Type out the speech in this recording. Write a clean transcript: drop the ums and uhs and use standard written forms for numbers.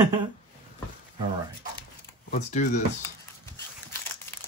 All right. Let's do this.